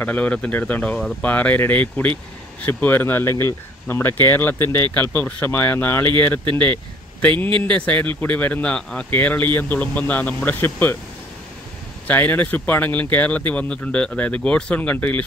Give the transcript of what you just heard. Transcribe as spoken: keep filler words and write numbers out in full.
കടലോരത്തിന്റെ അടുത്തുണ്ടോ, അത് പാറയുടെ ഇടയിൽ കൂടി ഷിപ്പ് വരുന്ന, അല്ലെങ്കിൽ നമ്മുടെ കേരളത്തിന്റെ കൽപ്പവൃക്ഷമായ നാളികേരത്തിന്റെ തെങ്ങിന്റെ സൈഡിൽ കൂടി വരുന്ന ആ കേരളീയം തുളുമ്പുന്ന നമ്മുടെ ഷിപ്പ്, ചൈനയുടെ ഷിപ്പാണെങ്കിലും കേരളത്തിൽ വന്നിട്ടുണ്ട്. അതായത് ഗോഡ്സ് ഓൺ കൺട്രിയിൽ.